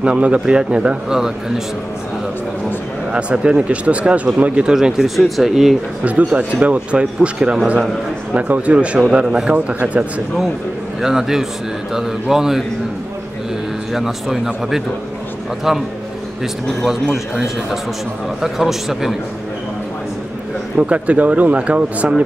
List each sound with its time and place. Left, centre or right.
0.0 s a man's voice: right
3.1 s speech: centre
6.0 s a man's voice: right
11.0 s a man's voice: centre
13.9 s speech: centre
17.1 s speech: centre
20.7 s speech: centre